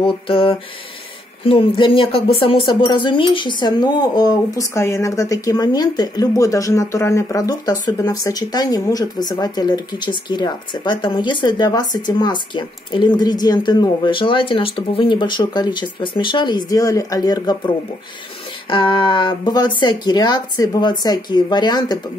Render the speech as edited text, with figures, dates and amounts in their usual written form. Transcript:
Вот, ну, для меня как бы само собой разумеющееся, но упускаю я иногда такие моменты. Любой даже натуральный продукт, особенно в сочетании, может вызывать аллергические реакции. Поэтому, если для вас эти маски или ингредиенты новые, желательно, чтобы вы небольшое количество смешали и сделали аллергопробу. Бывают всякие реакции, бывают всякие варианты.